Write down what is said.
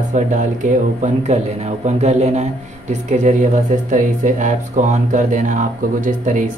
Password डाल के open कर लेना है, ओपन कर लेना है, जिसके ज़रिए बस इस तरीके से ऐप्स को ऑन कर देना है आपको कुछ इस तरीके।